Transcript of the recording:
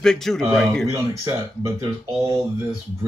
Big Judah right here. We don't accept, but there's all this.